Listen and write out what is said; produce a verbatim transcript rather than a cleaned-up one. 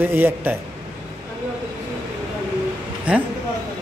এই একটায়। হ্যাঁ।